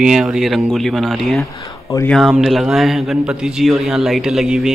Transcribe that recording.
हैं और ये रंगोली बना रही हैं। और यहाँ हमने लगाए हैं गणपति जी और यहाँ लाइटें लगी हुई।